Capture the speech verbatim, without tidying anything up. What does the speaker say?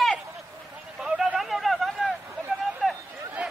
उठा सामने, उठा सामने।